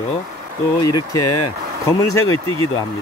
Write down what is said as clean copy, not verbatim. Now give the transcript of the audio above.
또 이렇게 검은색을 띠기도 합니다.